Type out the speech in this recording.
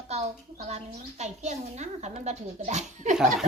เก่าก็ว่ามันใกล้เคียงอยู่นะค่ะมันบ่ถือก็ได้ ครับ